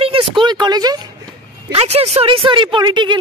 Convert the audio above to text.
School কলেজে? আচ্ছা, sorry sorry, political.